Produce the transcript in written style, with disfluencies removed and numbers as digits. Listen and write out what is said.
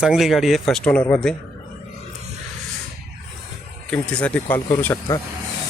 चांगली गाडी आहे, फर्स्ट ओनरमध्ये. किमतीसाठी कॉल करू शकता.